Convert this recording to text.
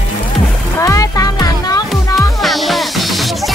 เฮ้ยตามหลังน้องดูน้องหลังเลย